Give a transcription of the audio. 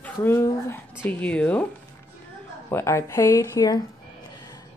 Prove to you what I paid here.